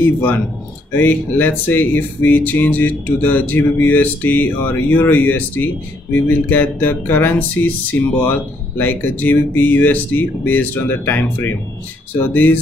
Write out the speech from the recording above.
1. Okay, let's say if we change it to the GBPUSD or EURUSD, we will get the currency symbol like a GBPUSD based on the time frame. So these